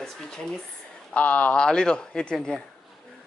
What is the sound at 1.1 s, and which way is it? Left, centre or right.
Speech, left.